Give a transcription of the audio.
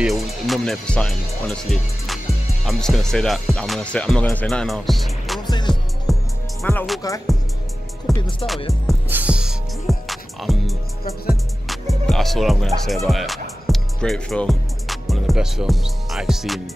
Nominated for something, honestly. I'm just gonna say that. I'm not gonna say nothing else. All I'm saying is, man like Hawkeye, copying the style, yeah? Represent. That's all I'm gonna say about it. Great film, one of the best films I've seen.